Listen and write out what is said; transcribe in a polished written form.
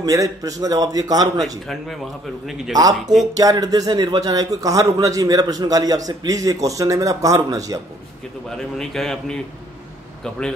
मेरे प्रश्न का जवाब दिए, कहाँ रुकना चाहिए? ठंड में वहाँ पे रुकने की जगह आपको क्या निर्देश है निर्वाचन आयोग को, कहाँ रुकना चाहिए? मेरा प्रश्न खाली आपसे, प्लीज ये क्वेश्चन है मेरा, आप कहाँ रुकना चाहिए आपको? इसके तो बारे में नहीं कहें, अपनी कपड़े।